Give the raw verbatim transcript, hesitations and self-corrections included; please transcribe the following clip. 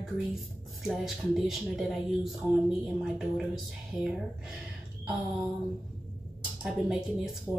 Grease slash conditioner that I use on me and my daughter's hair. Um, I've been making this for